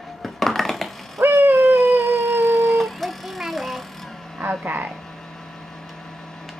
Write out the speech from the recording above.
Whee! With my leg. Okay.